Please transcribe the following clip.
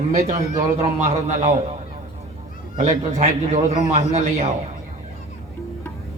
ગમે ત્યાં દોલતરામ મહારાજના લાવો, કલેક્ટર સાહેબથી દોલતરામ મહારાજને લઈ આવો.